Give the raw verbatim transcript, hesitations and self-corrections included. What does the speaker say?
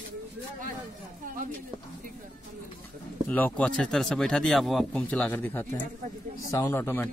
Lock को अच्छे तरह से बैठा दिया। अब आपको हम चला कर दिखाते हैं। Sound automatic.